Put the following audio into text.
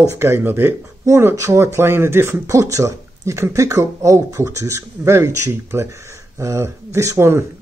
Golf game a bit, why not try playing a different putter? You can pick up old putters very cheaply. This one